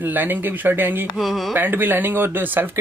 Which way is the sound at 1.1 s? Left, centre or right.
Centre.